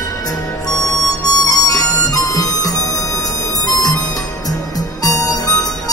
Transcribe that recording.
(no speech)